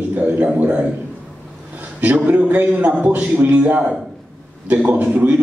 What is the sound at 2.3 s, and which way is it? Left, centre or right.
A man's voice, right.